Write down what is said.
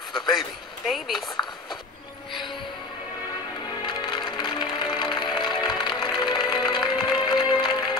The baby. Babies.